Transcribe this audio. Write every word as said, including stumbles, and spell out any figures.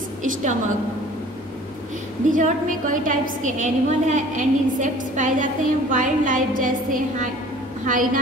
stomach. Desert में कई types के एनिमल है एंड इंसेक्ट्स पाए जाते हैं। वाइल्ड लाइफ जैसे हाइना।